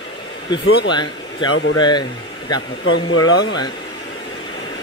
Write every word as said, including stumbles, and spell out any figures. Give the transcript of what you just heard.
Tuy Phước bạn, chợ Bồ Đề gặp một cơn mưa lớn bạn.